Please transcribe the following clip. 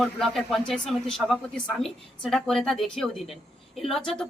ব্লকের পঞ্চায়েত সমিতির সভাপতি স্বামী সেটা করে তা দেখিয়েও দিলেন। এই লজ্জা তো।